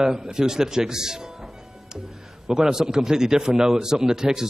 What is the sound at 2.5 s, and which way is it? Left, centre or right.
Speech, centre.